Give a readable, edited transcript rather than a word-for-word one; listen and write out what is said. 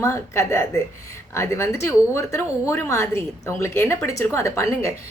கதை அது. அது வந்துட்டு ஒவ்வொருத்தரும் ஒவ்வொரு மாதிரி. உங்களுக்கு என்ன பிடிச்சிருக்கோ அதை பண்ணுங்க.